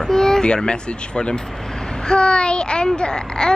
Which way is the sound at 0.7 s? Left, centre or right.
Left.